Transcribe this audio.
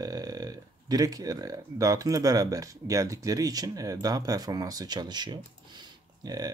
Direkt dağıtımla beraber geldikleri için daha performanslı çalışıyor.